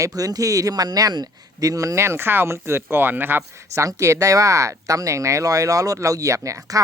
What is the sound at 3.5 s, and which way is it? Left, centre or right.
Speech, right.